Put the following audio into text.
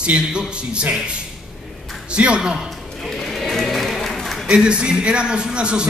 Siendo sinceros. ¿Sí o no? Es decir, éramos una sociedad.